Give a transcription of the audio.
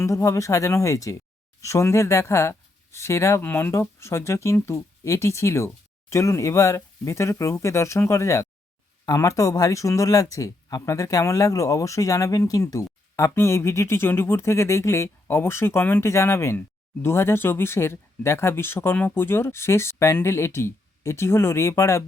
সুন্দরভাবে সাজানো হয়েছে। সন্ধ্যের দেখা সেরা মণ্ডপ সজ্জা কিন্তু এটি ছিল। চলুন এবার ভেতরে প্রভুকে দর্শন করা যাক। আমার তো ভারী সুন্দর লাগছে, আপনাদের কেমন লাগলো অবশ্যই জানাবেন কিন্তু। আপনি এই ভিডিওটি চণ্ডীপুর থেকে দেখলে অবশ্যই কমেন্টে জানাবেন। 2024-এর দেখা বিশ্বকর্মা পুজোর শেষ প্যান্ডেল এটি। এটি হলো রেপাড়া।